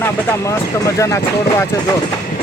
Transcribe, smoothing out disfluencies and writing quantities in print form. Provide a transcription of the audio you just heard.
બધા મસ્ત મજાના છોડવા છે જો.